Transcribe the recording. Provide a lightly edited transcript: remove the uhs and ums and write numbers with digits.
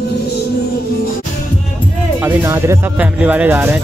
अभी नाच रहे सब फैमिली वाले जा रहे हैं।